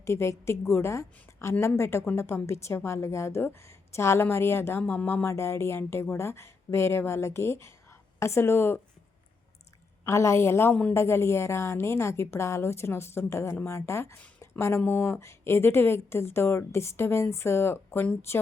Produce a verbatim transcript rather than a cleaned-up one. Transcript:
వ్యక్తికి కూడా అన్నం పెట్టకుండా పంపించే వాళ్ళు కాదు. చాలా మర్యాద మా అమ్మ మా డాడీ అంటే కూడా వేరే వాళ్ళకి. అసలు అలా ఎలా ఉండగలిగారా అని నాకు ఇప్పుడు ఆలోచన వస్తుంటుంది అనమాట. మనము ఎదుటి వ్యక్తులతో డిస్టర్బెన్స్ కొంచెం.